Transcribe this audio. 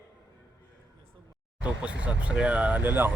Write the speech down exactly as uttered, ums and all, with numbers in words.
उपस्थित सगळ्या आलेलो आहोत.